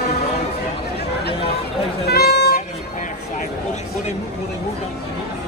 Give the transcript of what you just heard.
Well, they moved on.